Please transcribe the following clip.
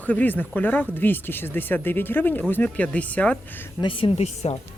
В різних кольорах 269 гривень, розмір 50 на 70.